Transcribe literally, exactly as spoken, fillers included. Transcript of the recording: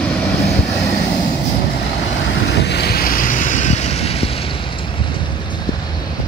(no speech)